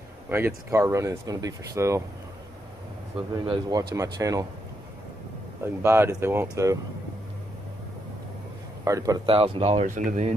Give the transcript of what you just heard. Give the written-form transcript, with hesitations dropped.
When I get this car running, it's going to be for sale. So if anybody's watching my channel, they can buy it if they want to. I already put $1,000 into the engine.